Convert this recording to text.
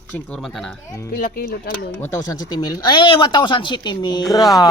5 man tana. Pila kilo taloy? 1,000 city mil. Ay, 1,000 city mil.